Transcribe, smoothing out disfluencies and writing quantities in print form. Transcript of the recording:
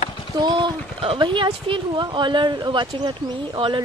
तो वही आज फील हुआ, all are watching at me, all are.